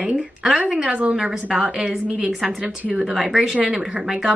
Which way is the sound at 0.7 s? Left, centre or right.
Centre.